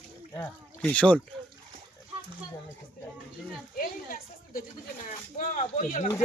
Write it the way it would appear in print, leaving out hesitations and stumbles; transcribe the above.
কি শোল?